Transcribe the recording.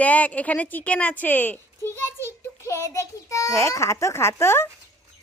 দেখ, এখানে চিকেন আছে। ঠিক আছে, একটু খেয়ে দেখি তো। হ্যাঁ, খাতো খাতো।